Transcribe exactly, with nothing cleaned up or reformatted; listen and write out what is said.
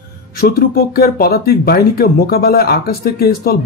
শত্রুপক্ষের পদাতিক বাহিনীকে মোকাবেলায় আকাশ থেকে স্থল।